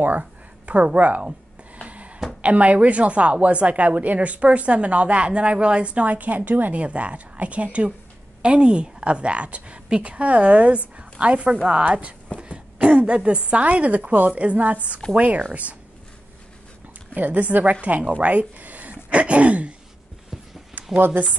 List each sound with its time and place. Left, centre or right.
0.9 s a woman's voice: right
1.9 s a sound: right
2.4 s a woman's voice: right
6.7 s a woman's voice: right
17.1 s a woman's voice: right
21.1 s a woman's voice: right